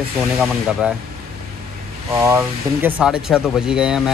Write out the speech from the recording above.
सोने का मन कर रहा है और दिन के 6:30 तो बज ही गए हैं। मैं।